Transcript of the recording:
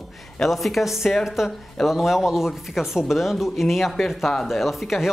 Ela fica certa, ela não é uma luva que fica sobrando e nem apertada, ela fica